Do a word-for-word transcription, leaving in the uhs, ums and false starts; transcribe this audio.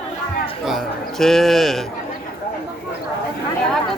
โอเค